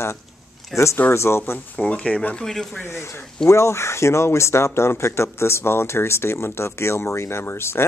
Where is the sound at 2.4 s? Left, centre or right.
Centre.